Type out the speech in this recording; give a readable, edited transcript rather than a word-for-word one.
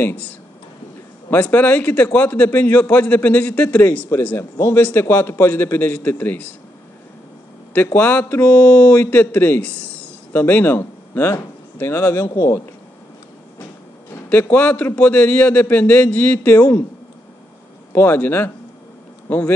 Mas espera aí que T4 pode depender de T3, por exemplo. Vamos ver se T4 pode depender de T3. T4 e T3. Também não, né? Não tem nada a ver um com o outro. T4 poderia depender de T1? Pode, né? Vamos ver.